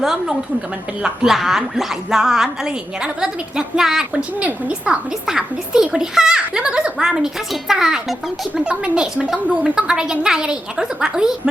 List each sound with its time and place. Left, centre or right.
0.0 s speech: centre
4.2 s a woman's voice: centre